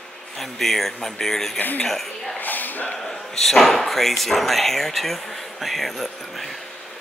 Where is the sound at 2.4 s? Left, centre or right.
Left.